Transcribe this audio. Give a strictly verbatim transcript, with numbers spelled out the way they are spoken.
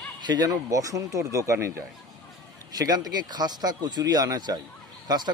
সে যেন বসন্তর দোকানে যায়, সেখান থেকে খাস্তা কচুরি আনা চাই। খাস্তা।